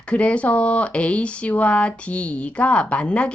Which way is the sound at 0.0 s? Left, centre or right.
Left.